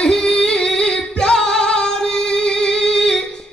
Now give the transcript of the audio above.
नहीं प्यारी।